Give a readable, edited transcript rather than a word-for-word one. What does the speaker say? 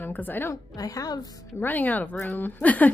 Because I'm running out of room.